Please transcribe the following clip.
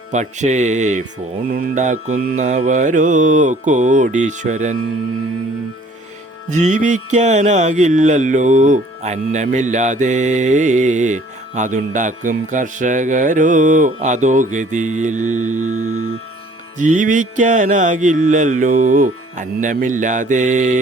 പക്ഷേ ഫോണുണ്ടാക്കുന്നവരോ കോടീശ്വരൻ. ജീവിക്കാനാകില്ലല്ലോ അന്നമില്ലാതെ, അതുണ്ടാക്കും കർഷകരോ അതോ ഗതിയിൽ. ജീവിക്കാനാകില്ലല്ലോ അന്നമില്ലാതെ.